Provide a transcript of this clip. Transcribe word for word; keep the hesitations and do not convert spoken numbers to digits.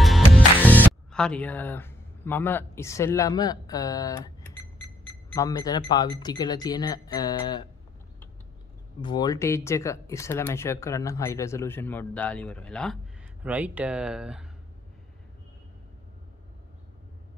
හරි, මම ඉස්සෙල්ලාම මම මෙතන පාවිච්චි කරලා තියෙන වෝල්ටේජ් එක ඉස්සෙල්ලා මෙෂර් කරන්නම් හයි රෙසලූෂන් මෝඩ් දාලා ඉවර වෙලා. රයිට්.